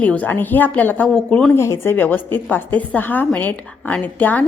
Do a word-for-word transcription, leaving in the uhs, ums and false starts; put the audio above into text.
Leaves आणि हे आपल्याला आता उकळून घ्यायचं व्यवस्थित पाच ते सहा मिनिट आणि त्या.